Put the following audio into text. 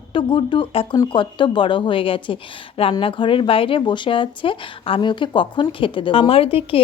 গুড্ডু এখন কত বড় হয়ে গেছে, রান্নাঘরের বাইরে বসে আছে, আমি ওকে কখন খেতে দেবো। আমার দিকে।